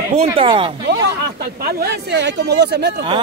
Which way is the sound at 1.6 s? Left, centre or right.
Right.